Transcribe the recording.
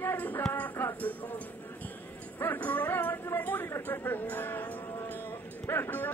Bacurarangi bo muri Gacopo.